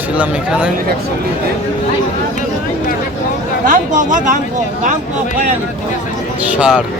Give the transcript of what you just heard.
ছিলাম এখানে। ষাঁড়।